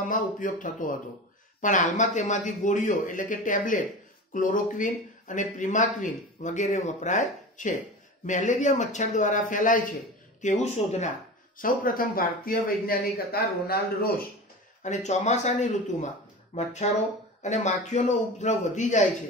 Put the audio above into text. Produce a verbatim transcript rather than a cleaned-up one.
ઉપયોગ થતો હતો, પણ હાલમાં તેમાંથી ગોળીઓ એટલે કે ટેબ્લેટ, ક્લોરોક્વિન અને પ્રિમાક્વિન વગેરે વપરાય છે. મેલેરિયા મચ્છર દ્વારા ફેલાય છે તેવું શોધનાર સૌપ્રથમ ભારતીય વૈજ્ઞાનિક હતા રોનાલ્ડ રોસ. અને ચોમાસાની ઋતુમાં મચ્છરો અને માખીઓનો ઉપદ્રવ વધી જાય છે.